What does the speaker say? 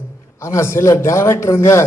ஆனால் சில டைரக்டருங்க.